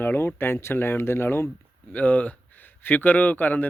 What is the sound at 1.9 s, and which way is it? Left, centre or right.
Speech, centre.